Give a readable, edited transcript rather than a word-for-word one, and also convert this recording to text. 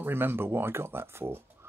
Remember what I got that for.